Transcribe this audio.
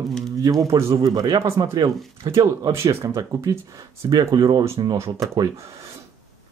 В его пользу выбора. Я посмотрел, хотел вообще, скажем так, купить себе окулировочный нож вот такой.